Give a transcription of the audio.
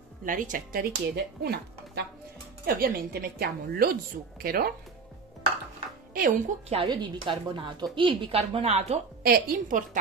La ricetta richiede una punta. E ovviamente mettiamo lo zucchero e un cucchiaio di bicarbonato. Il bicarbonato è importante.